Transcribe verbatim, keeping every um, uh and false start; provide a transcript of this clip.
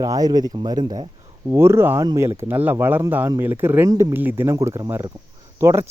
Ayurvedic மருந்தை ஒரு ஆண் முயலுக்கு, நல்லா வளர்ந்த ஆண் முயலுக்கு ரெண்டு மில்லி தினம் கொடுக்குற மாதிரி இருக்கும். தொடர்ச்சி.